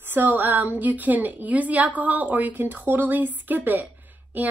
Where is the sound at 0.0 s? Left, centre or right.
Right.